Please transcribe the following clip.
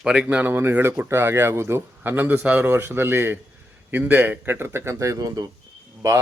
ಪರಿಜ್ಞಾನವನ್ನು ಹೇಳಿಕೊಟ್ಟ ಹಾಗೆ ಆಗುವುದು. 11,000 ವರ್ಷದಲ್ಲಿ ಹಿಂದೆ ಕಟ್ಟಿರ್ತಕ್ಕಂಥ ಇದು ಒಂದು.